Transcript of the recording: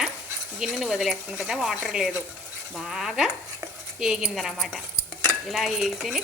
గిన్నెని వదిలేస్తుంది కదా, వాటర్ లేదు, బాగా ఏగిందనమాట. ఇలా ఏగితేనే.